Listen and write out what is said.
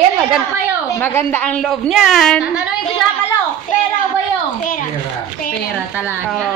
Yan, maganda ang loob niyan. Tatanungin ko sa Palo, pera o bayong? Pera. Pera talaga. Oh.